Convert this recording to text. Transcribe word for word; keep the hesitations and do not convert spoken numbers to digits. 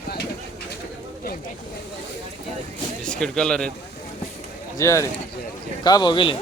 Biscuit colour आहेत. जे अरे, काय भाव गेले?